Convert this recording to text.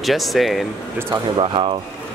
Just saying, just talking about how